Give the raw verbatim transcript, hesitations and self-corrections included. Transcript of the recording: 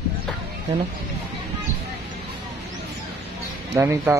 Ano? Daming tao.